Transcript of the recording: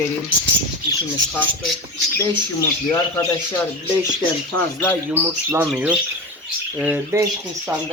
Vereyim. İşimiz kalktı. 5 yumurtluyor arkadaşlar. 5'ten fazla yumurtlamıyor. 5 kuştan da.